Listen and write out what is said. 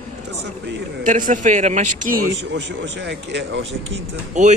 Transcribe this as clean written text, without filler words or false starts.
Terça-feira. Terça-feira, mas ki... Oji é kinta.